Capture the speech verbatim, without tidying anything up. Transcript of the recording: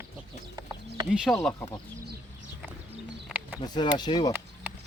İnşallah kapatır. Mesela şey var.